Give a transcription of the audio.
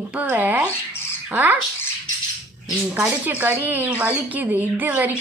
இப்பவே கடிச்ச கடி வலிக்குது இது வரைக்கும்.